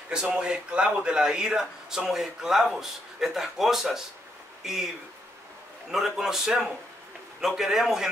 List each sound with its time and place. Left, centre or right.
0.1 s a man's voice: centre
5.9 s a man's voice: centre